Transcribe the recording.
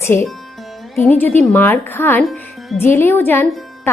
তিনি যদি মার খান, জেলেও যান।